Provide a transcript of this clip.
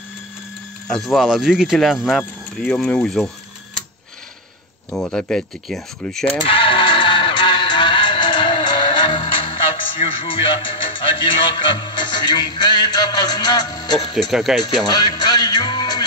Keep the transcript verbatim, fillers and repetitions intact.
От вала двигателя на приемный узел. Вот, опять-таки включаем. Так сижу я одиноко с рюмкой допоздна. Ух ты, какая тема. Только